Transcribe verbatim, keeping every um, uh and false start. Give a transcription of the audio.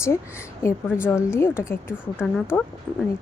এরপরে জল দিয়ে ওটাকে একটু ফোটানোর পর মানে।